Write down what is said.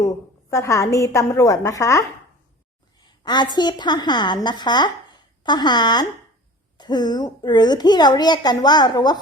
สถานีตำรวจนะคะ อาชีพทหารนะคะ ทหาร ถือหรือที่เราเรียกกันว่ารั้ว